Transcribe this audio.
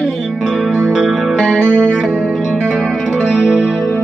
(no speech)